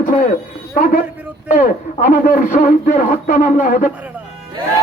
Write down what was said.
তাদের বিরুদ্ধে আমাদের শহীদদের হত্যা মামলা হতে পারে না।